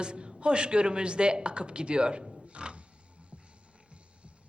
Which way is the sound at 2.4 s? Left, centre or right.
Right.